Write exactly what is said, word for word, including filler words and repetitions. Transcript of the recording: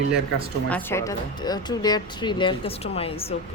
Layer customise. আচ্ছা, এটা two layer, three layer customize, okay.